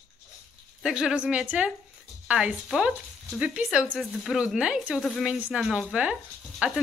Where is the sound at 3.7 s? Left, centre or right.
Right.